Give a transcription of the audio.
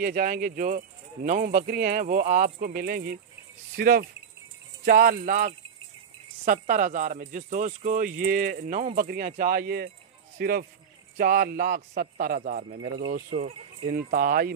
जाएंगे। जो 9 बकरियां हैं वो आपको मिलेंगी सिर्फ 4,70,000 में। जिस दोस्त को ये 9 बकरियां चाहिए सिर्फ 4,70,000 में। मेरे दोस्तों इंतहाई।